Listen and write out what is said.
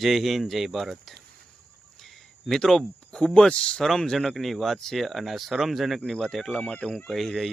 જય હિન્દ, જય ભારત. મિત્રો, ખૂબ જ શરમજનકની વાત છે અને આ શરમજનકની વાત એટલા માટે હું કહી રહ્યો.